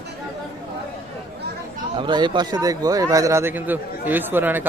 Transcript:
আমরা এই পাশে দেখবো, এই ভাইদের হাতে কিন্তু হিউজ পরিমাণে।